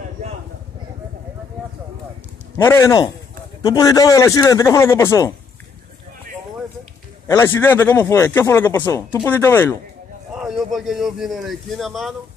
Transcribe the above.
Moreno, ¿tú pudiste ver el accidente? ¿Qué fue lo que pasó? ¿Cómo es? El accidente, ¿cómo fue? ¿Qué fue lo que pasó? ¿Tú pudiste verlo? Ah, yo porque yo vine en la esquina, mano.